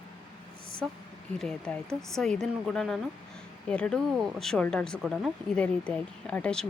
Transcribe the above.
So ಈ ರೀತಿ ಆಯಿತು. ಸೊ ಇದನ್ನು ಕೂಡ ನಾನು ಎರಡೂ ಶೋಲ್ಡರ್ಸ್ ಕೂಡ ಇದೇ ರೀತಿಯಾಗಿ ಅಟ್ಯಾಚ್.